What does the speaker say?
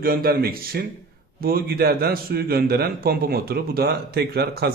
Göndermek için. Bu giderden suyu gönderen pompa motoru. Bu da tekrar.